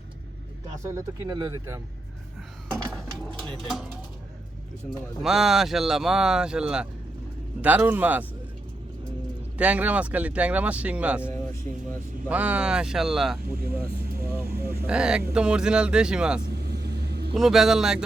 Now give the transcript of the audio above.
গাছ হইলে তো কিনে লয়ে যেতাম। এই দেখ, কি সুন্দর মাছ। মাশাল্লাহ মাশাল্লাহ, দারুণ মাছ। ট্যাংরা মাছ, খালি ট্যাংরা মাছ, শিং মাছ। ট্যাংরা মাছ, শিং মাছ, বাইম মাছ, মাশাল্লাহ। পুঁটি মাছ, wow, হ্যাঁ, একদম অরিজিনাল দেশি মাছ, কোনো ভেজাল না একদম।